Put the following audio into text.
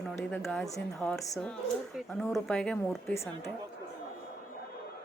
ನೋಡಿ, ಇದು ಗಾಜಿನ ಹಾರ್ಸು, 100 ರೂಪಾಯಿಗೆ 3 ಪೀಸ್ ಅಂತೆ.